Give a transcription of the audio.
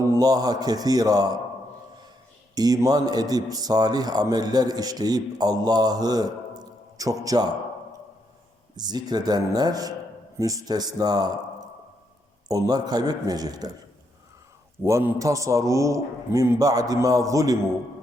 Allaha kethira. İman edip salih ameller işleyip Allah'ı çokça zikredenler müstesna. Onlar kaybetmeyecekler. وَانْتَصَرُوا مِنْ بَعْدِ مَا ظُلِمُوا.